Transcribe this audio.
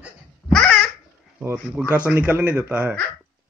ओ, तुमको घर से निकलने नहीं देता है?